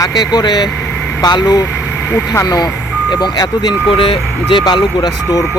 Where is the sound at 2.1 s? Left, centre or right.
Left.